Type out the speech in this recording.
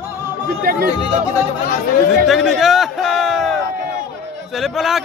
Usine technique. Sele plaqué.